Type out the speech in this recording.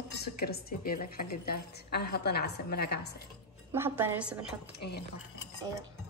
سكر ستيفيا ذاك حق ال diet. أنا حطينا عسل، ملعقة عسل. ما حطينا، لسه بنحط. إيه نحط. يلا.